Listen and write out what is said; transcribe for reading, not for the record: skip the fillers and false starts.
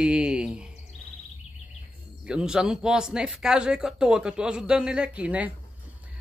E eu já não posso nem ficar do jeito que eu tô ajudando ele aqui, né?